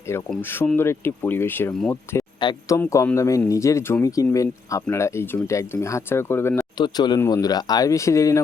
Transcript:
এরকম সুন্দর একটি পরিবেশের মধ্যে একদম কম দামে নিজের জমি কিনবেন, আপনারা এই জমিটা একদমই হাতছাড়া করবেন না। তো চলুন বন্ধুরা, আর বেশি দেরি না।